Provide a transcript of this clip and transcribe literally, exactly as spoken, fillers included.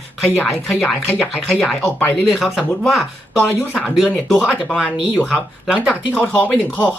ขยายขยายขยายขยายออกไปเรื่อยๆครับสมมติว่าตอนอายุ สาม เดือนเนี่ยตัวเขาอาจจะประมาณนี้อยู่ครับหลังจากที่เขาท้องไปหนึ่งข้อ